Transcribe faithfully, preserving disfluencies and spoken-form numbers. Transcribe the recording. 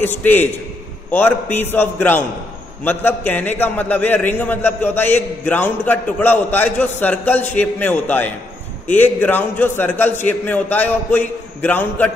Stage or piece of ground. मतलब कहने का मतलब है, रिंग मतलब क्या होता है, एक ग्राउंड का टुकड़ा होता है जो सर्कल शेप में होता है। एक ग्राउंड जो सर्कल शेप में होता है और कोई ग्राउंड का।